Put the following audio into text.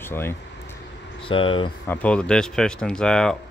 So I pulled the disc pistons out.